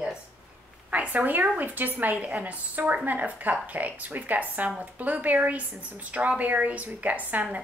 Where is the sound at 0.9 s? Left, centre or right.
Right.